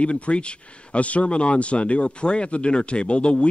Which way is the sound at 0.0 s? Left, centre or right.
Left.